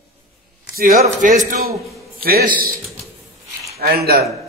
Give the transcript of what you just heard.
See here, face to face and done.